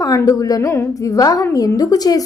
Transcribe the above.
పాండవులను వివాహం ఎందుకు?